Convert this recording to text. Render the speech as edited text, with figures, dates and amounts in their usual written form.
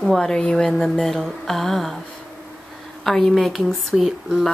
What are you in the middle of? Are you making sweet love?